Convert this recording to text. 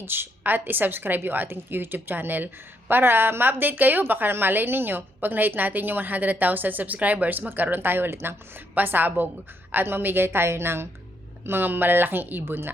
At isubscribe yung ating YouTube channel para ma-update kayo. Baka malay ninyo, pag na-hit natin yung 100,000 subscribers, magkaroon tayo ulit ng pasabog at mamigay tayo ng mga malalaking ibon na.